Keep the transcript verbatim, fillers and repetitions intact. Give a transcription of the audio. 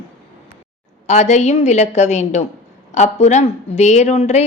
அதையும் விலக்க வேண்டும். அப்புறம் வேறொன்றை.